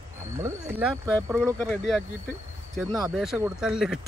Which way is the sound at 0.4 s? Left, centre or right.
Centre.